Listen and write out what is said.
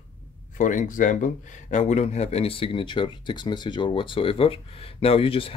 For example, and we don't have any signature, text message or whatsoever. Now you just